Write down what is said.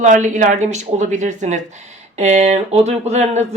İlerlemiş olabilirsiniz. O duygularınızı